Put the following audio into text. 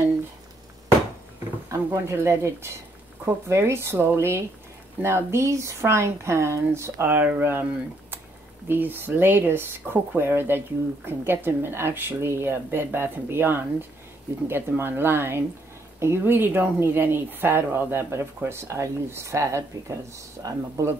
And I'm going to let it cook very slowly. Now these frying pans are these latest cookware that you can get them in actually Bed Bath & Beyond. You can get them online. And you really don't need any fat or all that, but of course I use fat because I'm a bullet.